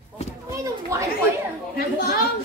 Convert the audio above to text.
Ngay tôi hoài quỷ à.